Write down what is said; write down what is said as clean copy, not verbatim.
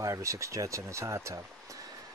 5 or 6 jets in his hot tub.